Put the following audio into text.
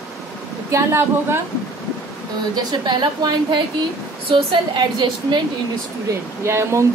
तो क्या लाभ होगा? तो जैसे पहला पॉइंट है कि social adjustment in student या अमोंग।